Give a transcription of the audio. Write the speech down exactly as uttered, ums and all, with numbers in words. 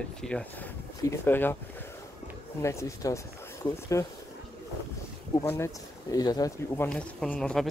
Hier Bielefelder Netz ist das größte U-Bahn-Netz, das heißt die U-Bahn-Netz von Nordrhein-Westfalen.